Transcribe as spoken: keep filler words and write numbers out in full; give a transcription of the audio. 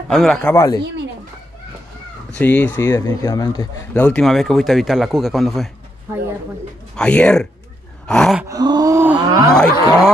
¿A dónde las cabales? Sí, miren. Sí, sí, definitivamente. La última vez que fuiste a visitar la cuca, ¿cuándo fue? Ayer fue. ¿Ayer? Ah, oh my God.